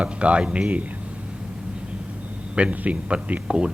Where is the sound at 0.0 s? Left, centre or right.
Right.